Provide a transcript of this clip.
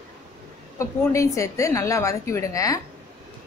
இப்போ பூண்டையும் சேர்த்து நல்லா வதக்கி விடுங்க.